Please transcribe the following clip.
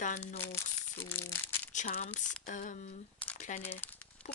Dann noch so Charms, kleine.